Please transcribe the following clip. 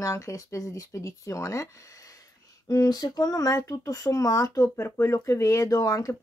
Anche spese di spedizione. Secondo me, tutto sommato, per quello che vedo, anche